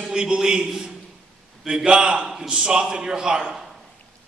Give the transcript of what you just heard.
Simply believe that God can soften your heart.